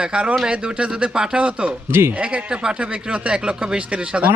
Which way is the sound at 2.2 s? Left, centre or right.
Right.